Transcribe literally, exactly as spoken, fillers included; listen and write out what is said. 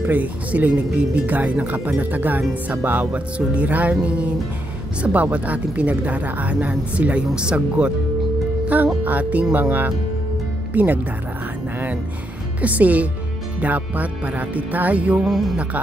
Sila yung nagbibigay ng kapanatagan sa bawat suliranin, sa bawat ating pinagdaraanan. Sila yung sagot ng ating mga pinagdaraanan. Kasi dapat parati tayong naka